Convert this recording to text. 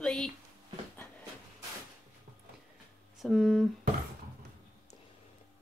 Some.